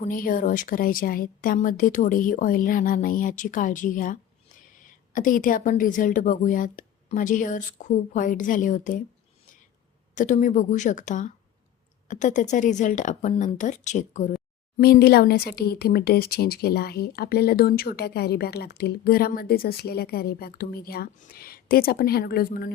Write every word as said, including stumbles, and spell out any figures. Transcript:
Hair wash करायचे आहेत. त्यामध्ये थोडेही ऑइल राहणार नाही ह्याची काळजी घ्या. आता इथे आपण रिझल्ट बघूयात. माझे हेअर्स खूप व्हाईट झाले होते, तर तुम्ही बघू शकता. आता त्याचा रिझल्ट आपण नंतर चेक करू. मेहंदी लावण्यासाठी इथे मी ड्रेस चेंज केला आहे. आपल्याला दोन छोट्या कॅरी बॅग लागतील. घरामध्येच असलेल्या कॅरी बॅग तुम्ही घ्या, तेच आपण हँड ग्लोव्ज म्हणून.